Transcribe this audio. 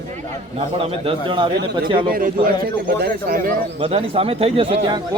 ના, પણ અમે 10 જણ આવીને પછી આ લોકો રજૂઆત છે તે બધાની સામે. બધાની સામે થઈ જશે ત્યાં.